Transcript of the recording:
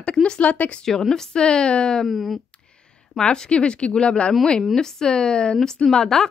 نفس la texture، نفس ما عرفتش كيفاش كيقولها بلا، المهم نفس المذاق.